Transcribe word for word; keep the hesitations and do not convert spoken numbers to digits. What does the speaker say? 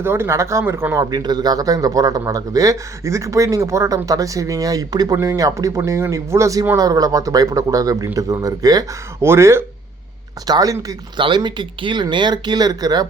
வாட்டி நடக்காமல் இருக்கணும் அப்படின்றதுக்காக தான் இந்த போராட்டம் நடக்குது. இதுக்கு போய் நீங்கள் போராட்டம் தடை செய்வீங்க, இப்படி பண்ணுவீங்க, அப்படி பண்ணுவீங்கன்னு இவ்வளோ சீமானவர்களை பார்த்து பயப்படக்கூடாது அப்படின்றது ஒன்று இருக்குது. ஒரு ஸ்டாலினுக்கு தலைமைக்கு கீழே நேர் கீழே இருக்கிற.